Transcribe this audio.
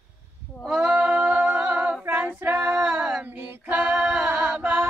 O France ramli khavā.